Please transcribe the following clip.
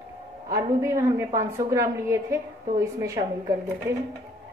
आलू भी हमने 500 ग्राम लिए थे तो इसमें शामिल कर देते हैं।